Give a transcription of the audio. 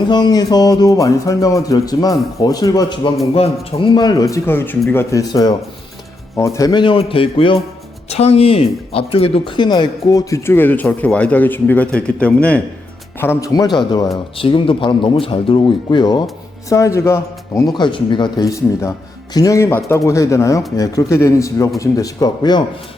영상에서도 많이 설명을 드렸지만 거실과 주방 공간 정말 널찍하게 준비가 되어 있어요. 대면형으로 되어 있고요. 창이 앞쪽에도 크게 나 있고 뒤쪽에도 저렇게 와이드하게 준비가 되어 있기 때문에 바람 정말 잘 들어와요. 지금도 바람 너무 잘 들어오고 있고요. 사이즈가 넉넉하게 준비가 되어 있습니다. 균형이 맞다고 해야 되나요? 예, 그렇게 되는 집이라고 보시면 되실 것 같고요.